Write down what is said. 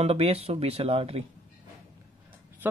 On the base, so basal artery. So